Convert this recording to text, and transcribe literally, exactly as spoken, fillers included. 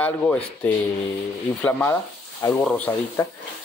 Algo este, inflamada, algo rosadita.